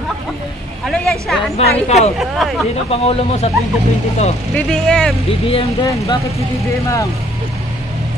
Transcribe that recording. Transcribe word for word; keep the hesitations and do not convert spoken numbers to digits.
Ano yan siya? Ayan, ma'am, ikaw, sino pangulo mo sa twenty twenty-two? B B M. B B M din. Bakit si B B M, ma'am?